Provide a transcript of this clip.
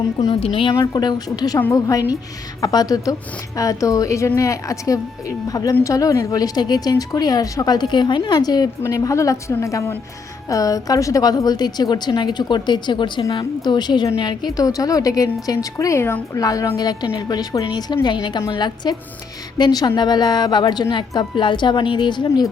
কোনো দিনই আমার করে ওঠা সম্ভব হয়নি আপাতত। তো এই জন্যে আজকে ভাবলাম চলো নেল পলিশটাকে চেঞ্জ করি। আর সকাল থেকে হয় না যে মানে ভালো লাগছিলো না কেমন, কারোর সাথে কথা বলতে ইচ্ছে করছে না, কিছু করতে ইচ্ছে করছে না, তো সেই জন্যে আর কি। তো চলো ওটাকে চেঞ্জ করে এই লাল রঙের একটা নেল পলিশ করে নিয়েছিলাম, জানি না কেমন লাগছে। দেন সন্ধ্যাবেলা বাবার জন্য এক কাপ লাল চা বানিয়ে দিয়েছিলাম, যেহেতু।